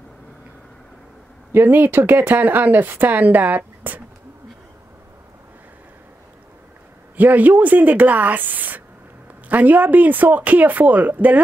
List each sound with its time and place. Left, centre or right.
1.5 s speech: right
7.2 s speech: right